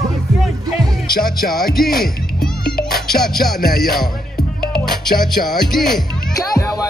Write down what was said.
Cha-cha again. Cha-cha now, y'all. Cha-cha again.